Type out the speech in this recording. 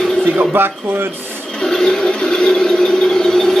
So you got backwards.